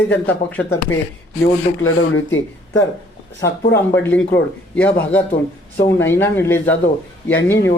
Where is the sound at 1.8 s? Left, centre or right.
Left.